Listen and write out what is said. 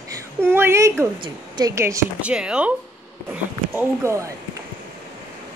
What are you going to do? Take us to jail? Oh God.